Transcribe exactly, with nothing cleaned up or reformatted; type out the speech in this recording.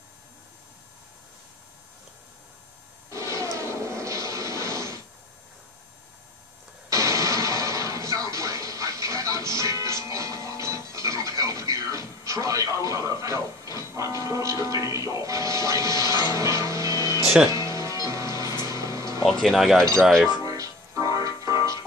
Soundwave, I cannot shake this Autobot. A little help here? Try a lot of help. I'm fortunate to hear your whining. Okay, now I gotta drive.